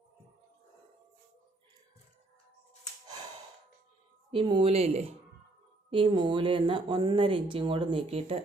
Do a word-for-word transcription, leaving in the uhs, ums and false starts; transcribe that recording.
ഈ മൂലയില്ലേ, ഈ മൂലയിൽ നിന്ന് ഒന്നര ഇഞ്ച് ഇങ്ങോട്ട് നീക്കിയിട്ട്.